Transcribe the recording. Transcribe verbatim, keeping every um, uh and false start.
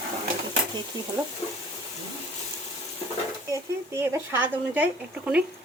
Tomato দিয়ে কী হলো দিয়েছি, দিয়ে এবার স্বাদ অনুযায়ী একটুখানি।